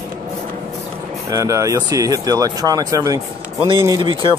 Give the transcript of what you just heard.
And you'll see it hit the electronics and everything. One thing you need to be careful